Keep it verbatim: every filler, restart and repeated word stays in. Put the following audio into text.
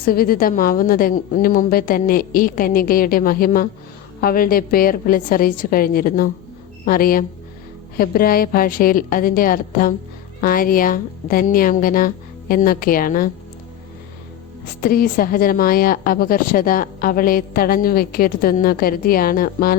സുവിദിതമാവുന്നതിനു മുമ്പേ തന്നെ ഈ കന്യകയുടെ മഹിമ അവളുടെ പേർ വിളിച്ചറിയിച്ചു കഴിഞ്ഞിരുന്നു. മറിയം. ഹെബ്രായ ഭാഷയിൽ അതിന്റെ അർത്ഥം ആര്യ, ധന്യാംഗന എന്നൊക്കെയാണ്. സ്ത്രീ സഹജമായ അപകർഷത അവളെ തടഞ്ഞുവെക്കരുതെന്ന് കരുതിയാണ്.